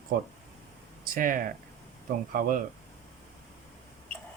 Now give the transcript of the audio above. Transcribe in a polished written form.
กด แช่ ตรง power.